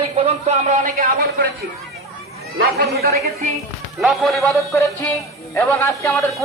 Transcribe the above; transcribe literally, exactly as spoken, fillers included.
পর্যন্ত আমরা অনেকে আমল করেছি, নফল রোজা রেখেছি, নফল ইবাদত করেছি এবং আজকে আমাদের।